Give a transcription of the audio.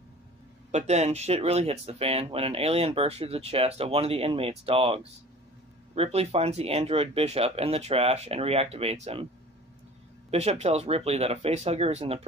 But then, shit really hits the fan when an alien bursts through the chest of one of the inmates' dogs. Ripley finds the android Bishop in the trash and reactivates him. Bishop tells Ripley that a facehugger is in the